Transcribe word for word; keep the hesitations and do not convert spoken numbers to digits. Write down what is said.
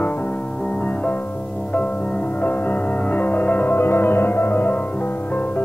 (no speech)